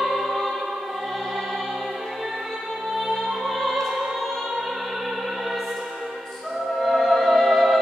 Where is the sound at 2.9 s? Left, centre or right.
Centre.